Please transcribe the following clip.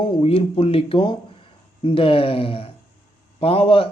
உயிர் புள்ளிக்கும் இந்த பாவ